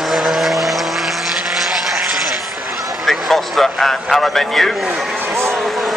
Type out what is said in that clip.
Nick Foster and Alain Menu.